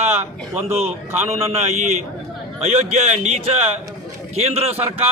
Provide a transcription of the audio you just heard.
ಒಂದು ಕಾನೂನನ್ನು ಈ ಅಯೋಗ್ಯ ನೀಚ ಕೇಂದ್ರ ಸರ್ಕಾರ.